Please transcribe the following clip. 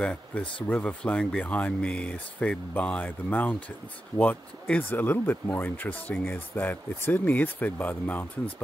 That this river flowing behind me is fed by the mountains. What is a little bit more interesting is that it certainly is fed by the mountains,